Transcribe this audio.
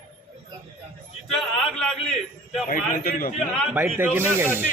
जिथे आग लागली त्या मार्केटची आग बाईट त्याची नाही घ्यायची. विझवण्यासाठी.